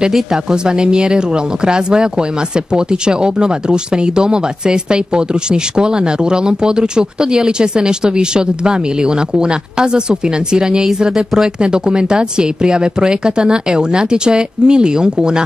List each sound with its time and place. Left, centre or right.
0.3 s speech: right